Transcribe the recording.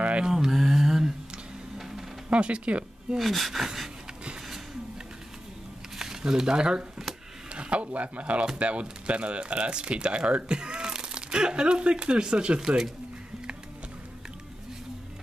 Right. Oh, man. Oh, she's cute. Yay. Another Die Hart. I would laugh my head off if that would have been an SP Die Hart. I don't think there's such a thing.